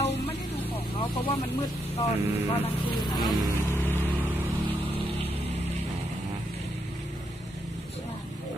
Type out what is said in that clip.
เราไม่ได้ดูของเนาะเพราะว่ามันมืดตอนกลางคืนนะเนาะ อ๋อ ใช่